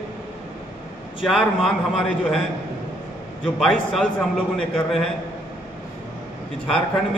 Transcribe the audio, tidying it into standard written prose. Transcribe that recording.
चार मांग हमारे जो हैं, जो 22 साल से हम लोगों ने कर रहे हैं कि झारखंड में।